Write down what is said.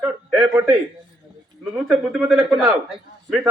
ఏ పొట్టి, నువ్వు చూస్తే బుద్ధిమంతి లెక్కున్నావు. మీ.